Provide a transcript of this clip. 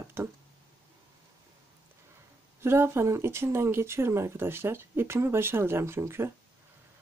Yaptım. Zürafanın içinden geçiyorum arkadaşlar. İpimi başa alacağım çünkü.